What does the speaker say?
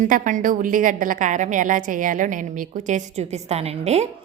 చింతపండు ఉల్లిగడ్డల కారం ఎలా చేయాలో నేను మీకు చేసి చూపిస్తానండి.